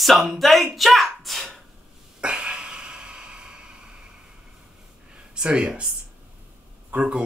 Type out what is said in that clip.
Sunday Chat! So yes, Gregorian.